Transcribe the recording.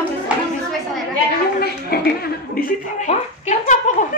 Sesuai selera. Di situ. Oh, kenapa kok?